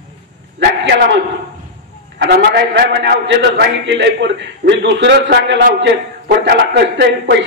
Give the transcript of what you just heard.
झटक्याला म्हणतो. आता मगाई साहेबांनी औषधं सांगितलेलं आहे, पण मी दुसरंच सांगेल औषध, पण त्याला कष्ट आहे, पैसे.